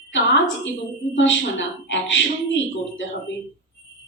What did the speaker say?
কাজ এবং উপাসনা একসঙ্গেই করতে হবে।